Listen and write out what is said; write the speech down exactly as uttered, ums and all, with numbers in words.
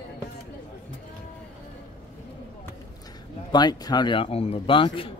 Bike carrier on the back.